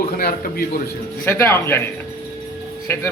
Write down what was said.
ওখানে আরেকটা বিয়ে করেছে। সেটা আমি জানি না, সেটা।